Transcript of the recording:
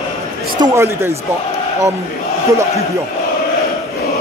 Still early days, but good luck, QPR.